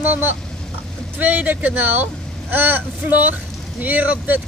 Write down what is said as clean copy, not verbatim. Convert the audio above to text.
Op mijn tweede kanaal, vlog hier op dit.